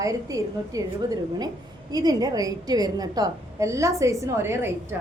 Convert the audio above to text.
1270 രൂപയാണ് ഇതിന്റെ റേറ്റ് വരുന്നത് കേട്ടോ. എല്ലാ സൈസിനും ഒരേ റേറ്റാണ്.